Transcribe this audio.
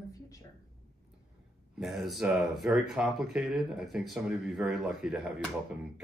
The future? It's very complicated. I think somebody would be very lucky to have you help him.